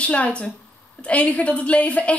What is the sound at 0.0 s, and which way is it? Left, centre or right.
Speech, left.